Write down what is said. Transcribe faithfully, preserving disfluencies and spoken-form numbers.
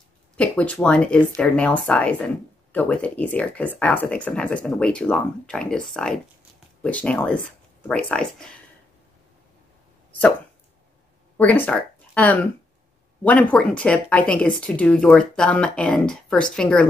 pick which one is their nail size and go with it easier, because I also think sometimes I spend way too long trying to decide which nail is the right size. So we're gonna start. Um, one important tip, I think, is to do your thumb and first finger.